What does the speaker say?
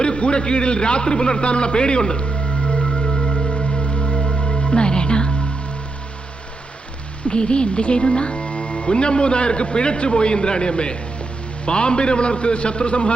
ഒരു കൂരക്കീഴിൽ രാത്രി പുലർത്താനുള്ള പേടിയുണ്ട്. നാരായണ, ഗിരി എന്ത് ചെയ്തു? കുഞ്ഞമ്പു നായർക്ക് പിഴച്ചുപോയി ഇന്ദ്രാണിയമ്മേ. പാമ്പിനെ വളർത്തി ശത്രു.